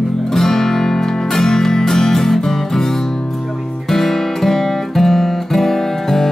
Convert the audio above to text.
Joey's here.